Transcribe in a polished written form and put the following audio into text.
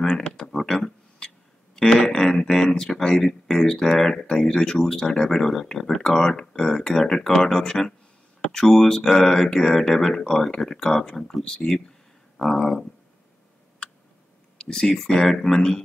At the bottom. Okay, and then step 5 is that the user choose the debit or the debit card, credit card option. Choose debit or credit card option to receive fiat money.